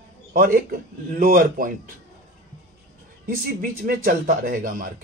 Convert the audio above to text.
और एक lower point, इसी बीच में चलता रहेगा मार्केट।